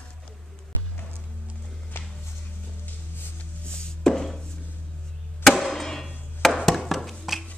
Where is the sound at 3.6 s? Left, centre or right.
Centre.